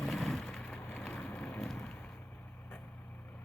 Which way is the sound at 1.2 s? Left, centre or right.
Left.